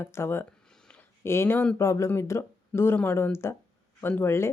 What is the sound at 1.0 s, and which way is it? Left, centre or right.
Speech, left.